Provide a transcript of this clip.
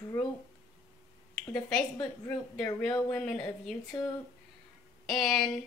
Group, the Facebook group, The Real Women of YouTube. And